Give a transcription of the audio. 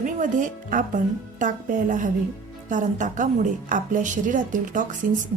गरमीमध्ये आपण ताक प्यायला हवे, कारण ताकामुळे आपल्या शरीरातील टॉक्सिन्स.